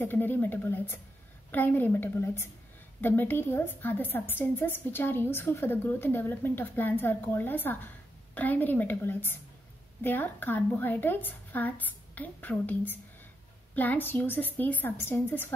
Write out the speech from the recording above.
Secondary metabolites. Primary metabolites. The materials are the substances which are useful for the growth and development of plants are called as primary metabolites. They are carbohydrates, fats and proteins. Plants uses these substances for